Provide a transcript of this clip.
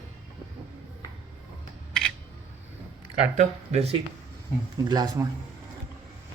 કાઢતો દર્શિત ગ્લાસમાં.